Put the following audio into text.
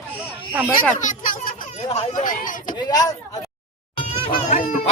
थांबा काकू.